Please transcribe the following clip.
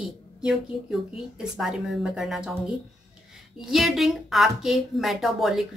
क्योंकि इस बारे में मैं करना चाहूँगी। ये ड्रिंक आपके मेटाबॉलिक